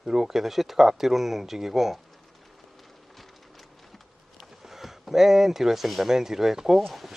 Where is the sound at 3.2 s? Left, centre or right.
Centre.